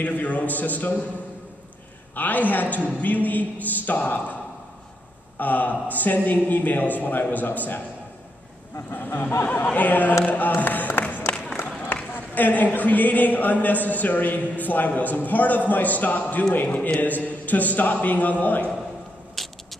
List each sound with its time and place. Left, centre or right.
0.0 s a woman's voice: left
2.1 s a woman's voice: left
5.4 s a woman's voice: left
9.4 s a woman's voice: left
11.0 s crowd: left
11.3 s music: left
11.9 s a woman's voice: left
19.4 s a sound: centre